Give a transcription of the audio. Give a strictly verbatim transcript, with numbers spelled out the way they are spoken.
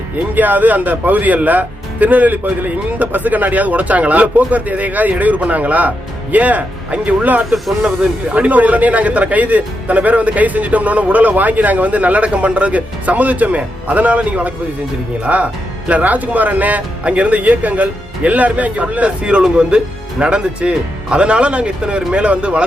எங்கேயாவது அந்த பகுதிகளில் திருநெல்வேலி பகுதியில் எந்த பஸ் கண்ணாடியாவது உடைச்சாங்களா? இல்ல போக்குவரத்து எதையாவது இடையூறு பண்ணாங்களா? ஏன் அங்க உள்ள ஆட்கள் சொன்னது சொன்ன உடனே நாங்க இத்தனை கைது இத்தனை பேரை வந்து கைது செஞ்சுட்டோம்னு உடலை வாங்கி நாங்க வந்து நல்லடக்கம் பண்றதுக்கு சம்மதிச்சோமே, அதனால நீங்க வழக்கு பதிவு செஞ்சிருக்கீங்களா? இல்ல ராஜ்குமார் அண்ணன் அங்க இருந்த இயக்கங்கள் எல்லாருமே அங்க உள்ள சீரொழுங்கு வந்து நடந்துச்சு, அதனால நாங்க இத்தனை பேர் மேல வந்து வழக்கு.